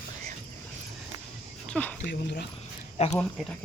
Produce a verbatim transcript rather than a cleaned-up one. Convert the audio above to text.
তো এই বন্ধুরা, এখন এটাকে।